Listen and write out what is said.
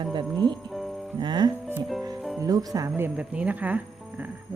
แบบนี้ นะเนี่ยเป็นรูปสามเหลี่ยมแบบนี้นะคะ